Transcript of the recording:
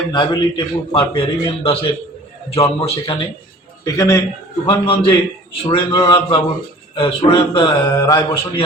নাইবেলি টেপু প্যারিমোহন দাসের জন্ম সেখানে। এখানে তুফানগঞ্জে সুরেন্দ্রনাথ বাবুর সুরেন্দ্রনাথ রায় বসুনিয়া।